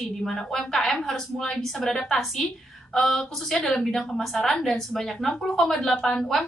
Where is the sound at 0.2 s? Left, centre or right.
Centre.